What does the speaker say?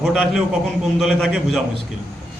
Vote আসলেও কখন কোন দলে থাকে বোঝা মুশকিল।